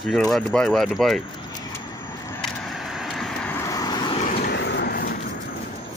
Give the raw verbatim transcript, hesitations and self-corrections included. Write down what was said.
If you're gonna ride the bike, ride the bike.